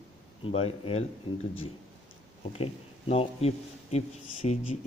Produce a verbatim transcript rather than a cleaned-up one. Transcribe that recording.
by L into G. Okay. Now if if C G.